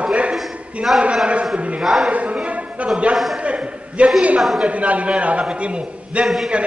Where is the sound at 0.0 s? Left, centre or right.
Right.